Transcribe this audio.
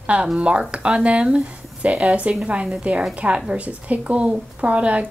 mark on them, signifying that they are a cat versus pickle product.